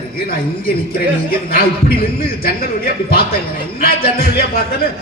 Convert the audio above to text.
இருக்கு, நான் இங்க நிக்கிறேன், நீங்க நான் இப்படி நின்று ஜன்னல் வழியா அப்படி பார்த்தேன். என்ன ஜன்னல் வழியா பார்த்தேன்னு.